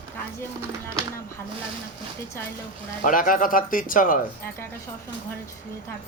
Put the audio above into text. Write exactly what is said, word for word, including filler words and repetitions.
কাজে মন লাগে না, ভালো লাগে না, করতে চাইলেও করা আর একা একা থাকতে ইচ্ছা হয়? একা একা সবসময় ঘরে শুয়ে থাকতে।